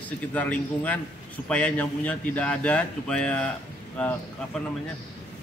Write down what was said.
Sekitar lingkungan supaya nyamuknya tidak ada, supaya apa namanya,